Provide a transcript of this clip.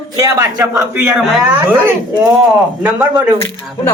લે આ બાદશાહ પાપ્યું યાર અમારે. ઓ. નંબર બન્યો.